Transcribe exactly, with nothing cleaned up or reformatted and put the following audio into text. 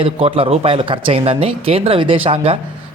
కోట్ల రూపాయలు ఖర్చయిందని కేంద్ర విదేశాంగ.